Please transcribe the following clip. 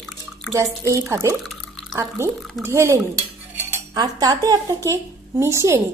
Just এইভাবে আপনি ঢেলে নিন আর তাতে আপনাকে মিশিয়ে নিতে।